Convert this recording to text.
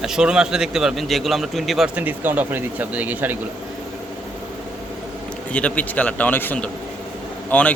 শোরুমে আসলে দেখতে পারবেন যেগুলো আমরা 20% ডিসকাউন্ট অফারে দিচ্ছি আপনাদের এই শাড়িগুলো। যেটা পিচ কালারটা অনেক সুন্দর, অনেক।